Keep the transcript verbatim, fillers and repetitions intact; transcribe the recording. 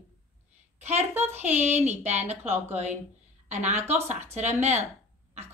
Cerddodd hen i ben y clogwyn, yn agos at yr ymyl, ac.